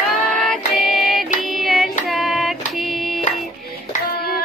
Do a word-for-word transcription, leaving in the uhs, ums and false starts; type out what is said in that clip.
Birthday dear Sakshi.